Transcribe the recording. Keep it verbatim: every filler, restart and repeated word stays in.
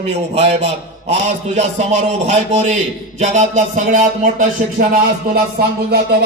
मी उभा आहे बघ. आज तुझ्या समोर उभा आहे पोरी. जगातलं सगळ्यात मोठं शिक्षण आज तुला सांगून जातो.